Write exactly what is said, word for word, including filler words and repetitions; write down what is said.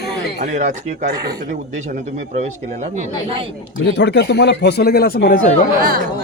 आणि राजकीय कार्यकर्त्यांनी उद्देशाने तुम्ही प्रवेश केलेला नव्हता. म्हणजे थोडक्यात तुम्हाला फसवलं गेलं असं म्हणायचं आहे का?